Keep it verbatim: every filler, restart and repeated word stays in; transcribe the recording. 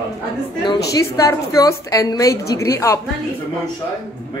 No, she start first and make degree up. Moonshine.